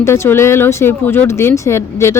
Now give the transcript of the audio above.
চলে এলো সেই পুজোর দিন, সে যেটা।